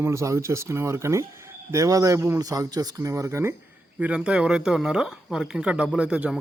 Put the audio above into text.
భూములు సాగు చేసుకునేవారు కానీ, దేవాదాయ భూములు సాగు చేసుకునేవారు కానీ, వీరంతా ఎవరైతే ఉన్నారో వారికి ఇంకా డబ్బులు అయితే జమ.